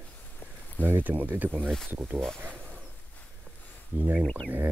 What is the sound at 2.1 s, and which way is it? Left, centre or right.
Speech, centre.